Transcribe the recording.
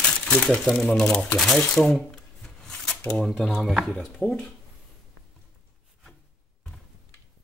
Ich lege das dann immer nochmal auf die Heizung und dann haben wir hier das Brot.